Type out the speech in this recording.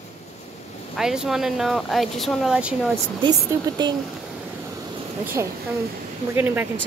I just want to let you know it's this stupid thing. Okay, we're getting back into.